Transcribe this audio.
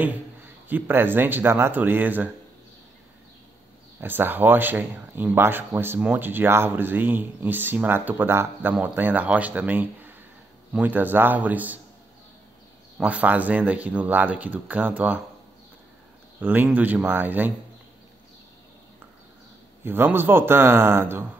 Que presente da natureza. Essa rocha embaixo com esse monte de árvores aí, em cima na topa da montanha, da rocha também, muitas árvores. Uma fazenda aqui do lado aqui do canto, ó. Lindo demais, hein? E vamos voltando.